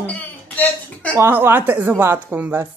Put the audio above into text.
اوعى تأذوا بعضكم بس.